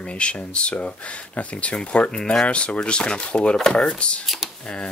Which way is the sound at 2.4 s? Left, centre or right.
Left.